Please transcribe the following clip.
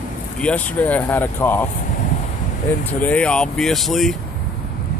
Yesterday I had a cough, and today, obviously,